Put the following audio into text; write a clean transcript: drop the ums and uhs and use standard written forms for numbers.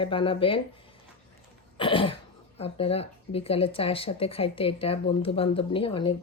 বানাবেন আপনারা বিকালে চায়ের সাথে খাইতে, এটা বন্ধু বান্ধব নিয়ে অনেক।